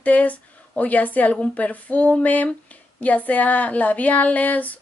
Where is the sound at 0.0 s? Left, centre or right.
Left.